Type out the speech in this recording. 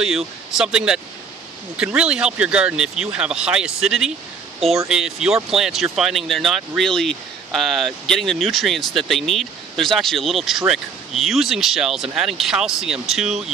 You something that can really help your garden if you have a high acidity, or if your plants, you're finding they're not really getting the nutrients that they need. There's actually a little trick using shells and adding calcium to